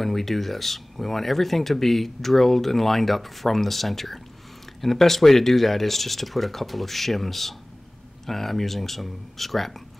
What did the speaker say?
When we do this, we want everything to be drilled and lined up from the center. And the best way to do that is just to put a couple of shims. I'm using some scrap.